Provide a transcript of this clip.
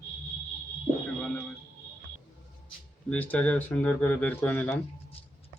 বীজটাকে সুন্দর করে বের করে নিলাম।